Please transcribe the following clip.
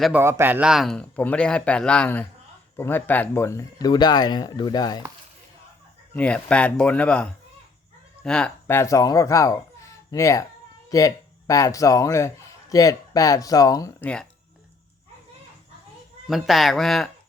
แล้วบอกว่า8ล่าง ผมไม่ได้ให้8ล่างนะ ผมให้8บน ดูได้นะ ดูได้ เนี่ย8บนนะเปล่า นะ82ก็เข้า เนี่ย782เลย782เนี่ย มันแตกไหมฮะ